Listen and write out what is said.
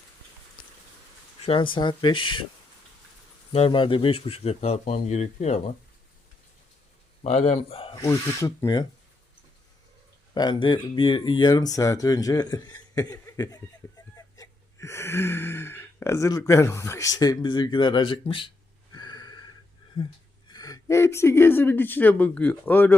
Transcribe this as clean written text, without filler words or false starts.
Şu an saat 5. Normalde 5.30'da kalkmam gerekiyor ama madem uyku tutmuyor, ben de bir yarım saat önce hazırlıklarıma başlayayım. Bizimkiler acıkmış. Hepsi gözümün içine bakıyor.